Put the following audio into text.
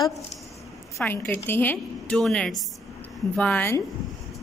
अब फाइंड करते हैं डोनट्स। 1।